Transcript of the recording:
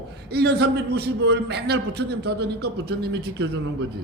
1년 365일 맨날 부처님 찾으니까 부처님이 지켜주는 거지.